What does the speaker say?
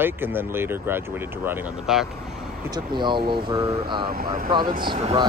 Bike and then later graduated to riding on the back. He took me all over our province for rides.